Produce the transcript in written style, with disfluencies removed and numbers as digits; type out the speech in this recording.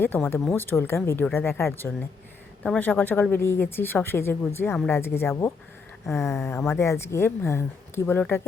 তোমাদের most welcome ভিডিওটা দেখার জন্যে। তো আমরা সকাল সকাল বেরিয়ে গেছি সব সেজে গুজে। আমরা আজকে যাব, আমাদের আজকে কী বলে ওটাকে,